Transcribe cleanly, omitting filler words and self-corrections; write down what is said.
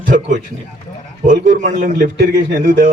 తక్కువ వచ్చినాయి. పోల్కూరు మండలం లిఫ్ట్ ఇరిగేషన్ ఎందుకు?